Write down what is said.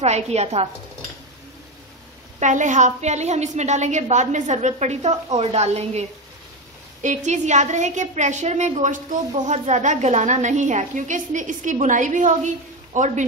Fry किया था। पहले हाफ प्याली हम इसमें डालेंगे, बाद में ज़रूरत पड़ी तो और डाल लेंगे। एक चीज़ याद रहे कि प्रेशर में गोश्त को बहुत ज़्यादा गलाना नहीं है, क्योंकि इसमें इसकी बुनाई भी होगी और।